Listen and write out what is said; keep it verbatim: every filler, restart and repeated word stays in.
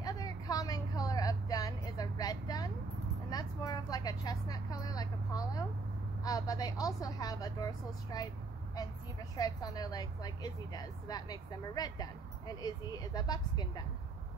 The other common color of dun is a red dun, and that's more of like a chestnut color like Apollo, uh, but they also have a dorsal stripe and zebra stripes on their legs like Izzy does, so that makes them a red dun, and Izzy is a buckskin dun.